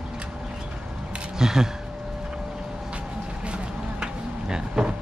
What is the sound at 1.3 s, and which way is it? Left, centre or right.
Speech, centre.